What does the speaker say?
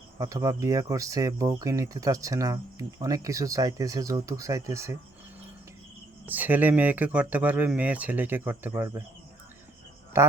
অথবা বিয়ে করছে, বউকে নিতে চাচ্ছে না, অনেক কিছু চাইতেছে, যৌতুক চাইতেছে। ছেলে মেয়েকে করতে পারবে, মেয়ে ছেলেকে করতে পারবে। তা।